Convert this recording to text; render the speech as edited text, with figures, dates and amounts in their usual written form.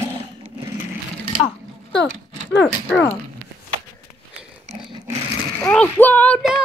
Oh, whoa, no!